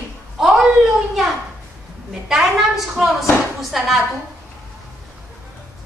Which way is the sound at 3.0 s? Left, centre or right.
Centre.